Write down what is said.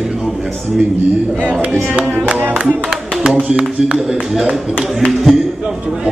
Merci mingi. Essayons de voir tout. Comme j'ai dit avec GI, peut-être l'été.